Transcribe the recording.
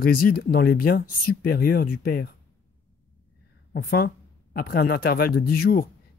Réside dans les biens supérieurs du père. Enfin, après un intervalle de 10 jours,